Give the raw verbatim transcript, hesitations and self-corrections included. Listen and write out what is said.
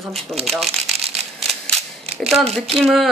삼십 도입니다. 일단 느낌은